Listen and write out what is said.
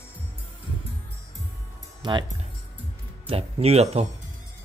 Đấy, đẹp như đập thùng.